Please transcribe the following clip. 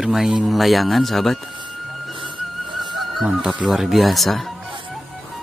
Bermain layangan, sahabat. Mantap luar biasa.